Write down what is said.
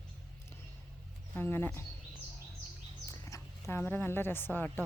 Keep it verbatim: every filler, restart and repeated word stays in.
അങ്ങനെ താമര നല്ല രസമാണ് കേട്ടോ.